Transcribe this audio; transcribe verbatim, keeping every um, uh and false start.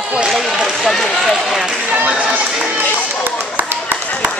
Point lead, but it's got to be in the second half. Alexis Davis.